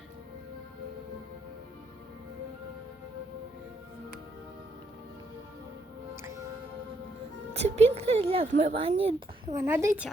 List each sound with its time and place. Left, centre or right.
7.5 s a woman's voice: right